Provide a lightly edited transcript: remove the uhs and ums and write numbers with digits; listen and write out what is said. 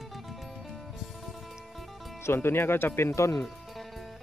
ส่วนตัวนี้ก็จะเป็นต้น